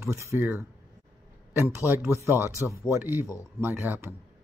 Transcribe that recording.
With fear and plagued with thoughts of what evil might happen.